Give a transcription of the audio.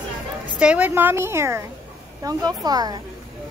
Stay with mommy here. Don't go far.